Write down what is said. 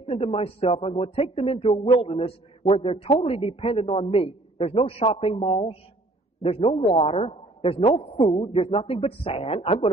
Them to myself. I'm going to take them into a wilderness where they're totally dependent on me. There's no shopping malls. There's no water. There's no food. There's nothing but sand. I'm going